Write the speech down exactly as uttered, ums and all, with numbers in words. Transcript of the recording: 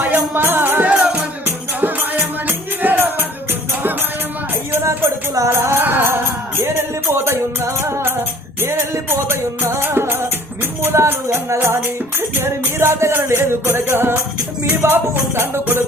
మాయమ్మ. అయ్యో నా కొడుకులారా, నేనెళ్ళిపోతాయున్నా, నేనెళ్ళిపోతాయున్నా, మిమ్ములాను అన్నగాని నేను మీరాతగల లేదు కొడక, మీ బాబు ఉంటాను కొడుకు.